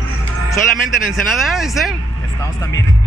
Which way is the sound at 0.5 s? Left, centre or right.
Centre.